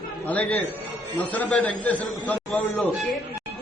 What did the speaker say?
అలాగే నరసన్నపేట వెంకటేశ్వర స్వామి కోవిల్లో.